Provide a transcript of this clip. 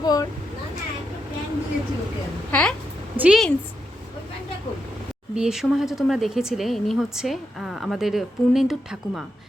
হ্যাঁ, জিন্স। বিয়ের সময় হয়তো তোমরা দেখেছিলে, ইনি হচ্ছে আমাদের পূর্ণেন্দুর ঠাকুমা।